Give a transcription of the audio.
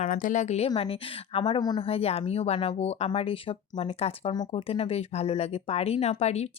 বানাতে লাগলে মানে আমারও মনে হয় যে আমিও বানাবো। আমার এইসব মানে কাজকর্ম করতে না বেশ ভালো লাগে, পারি না পারি।